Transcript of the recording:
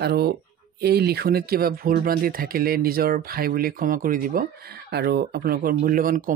আৰু এই লিখনিত কিবা ভুল ভ্ৰান্তি থাকিলে নিজৰ ভাই বুলি ক্ষমা কৰি দিব আৰু আপোনালোকৰ মূল্যৱান।